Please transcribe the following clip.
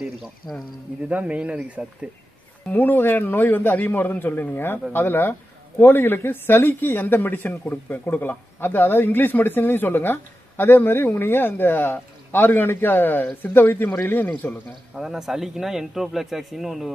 இருக்கும். இதுதான் மெயின் அதுக்கு சத்து. 3 வகையான நோய் வந்து அதிகமாக வருதுன்னு சொல்லிருந்தீங்க. அதுல கோழிகளுக்கு சளிக்கு எந்த மெடிசன் கொடுக்கலாம்? அதாவது இங்கிலீஷ் மெடிசன்லையும் சொல்லுங்க, அதே மாதிரி நீங்க அந்த ஆர்கானிக்கா சித்த வைத்திய முறையிலையும் நீங்க சொல்லுங்க. அதான் நான் சளிக்குன்னா என்ட்ரோஃபிளாக்சாக்சின்னு ஒன்று.